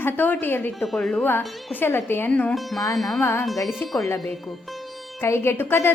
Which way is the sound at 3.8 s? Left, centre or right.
Left.